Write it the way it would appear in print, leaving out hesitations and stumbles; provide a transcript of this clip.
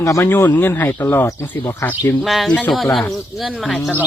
ก็มาโยนเงินให้ตลอดจังสิบ่ครับที่ มา มีโชคลาภ เงินมาให้ตลอด